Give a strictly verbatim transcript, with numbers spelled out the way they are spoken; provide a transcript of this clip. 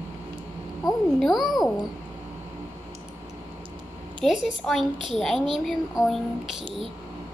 Oh no! This is Oinky. I name him Oinky.